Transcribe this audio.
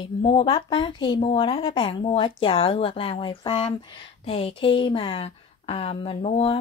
Mua bắp á, khi mua đó các bạn mua ở chợ hoặc là ngoài farm, thì khi mà mình mua.